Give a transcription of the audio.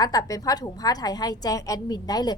ตัดเป็นผ้าถุงผ้าไทยให้แจ้งแอดมินได้เลย